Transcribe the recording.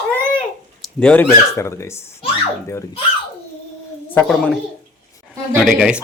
ದೇವ್ರಿಗೆ ಬೆಳಗಿಸ್ತಾ ಇರೋದು ಗೈಸ್, ದೇವ್ರಿಗೆ. ಸಾಕೊಡು ಮಗನೇ. ನೋಡಿ ಗೈಸ್.